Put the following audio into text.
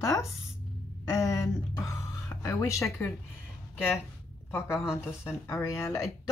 And oh, I wish I could get Pocahontas and Ariel. I